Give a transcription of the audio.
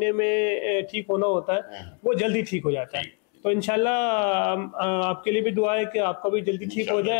में ठीक होना होता है, वो जल्दी ठीक हो जाता है। तो इंशाल्लाह आपके लिए भी दुआ है कि आपका भी जल्दी ठीक हो जाए।